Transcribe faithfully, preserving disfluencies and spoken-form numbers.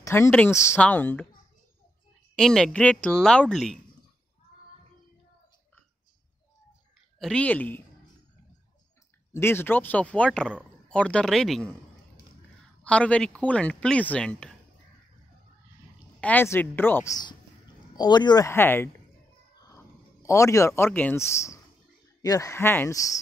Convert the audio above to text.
Thundering sound in a great loudly. Really, these drops of water or the raining are very cool and pleasant as it drops over your head or your organs, your hands.